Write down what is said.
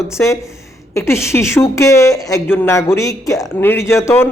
হচ্ছে একটি শিশুকে একজন নাগরিক নির্যাতন।